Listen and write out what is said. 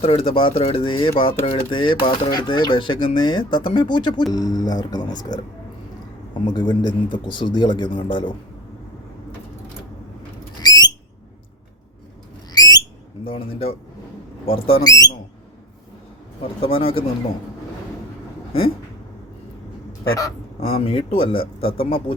പാത്രം എടുത്ത്, പാത്രം എടുത്തേ, പാത്രം എടുത്തേ, പാത്രം എടുത്തേ, വിശക്കുന്നേ തത്തമ്മേ, പൂച്ച പൂച്ച. എല്ലാവർക്കും നമസ്കാരം. നമുക്ക് ഇവന്റെ ഇന്നത്തെ കുസൃതികളൊക്കെ ഒന്ന് കണ്ടാലോ? എന്താണ് നിന്റെ വർത്തമാനം? നിന്നോ? വർത്തമാനമൊക്കെ നിന്നോ? ഏ, ആ മീട്ടുമല്ല തത്തമ്മ.